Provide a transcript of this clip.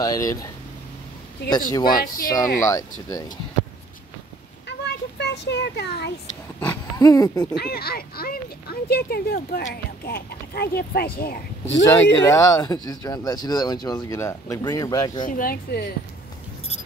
Excited that she wants sunlight today. I want the fresh air, guys. I'm just a little bird, okay? I gotta get fresh air. She's trying to get out. She's trying that. She does that when she wants to get out. Like, bring her back, right? She likes it.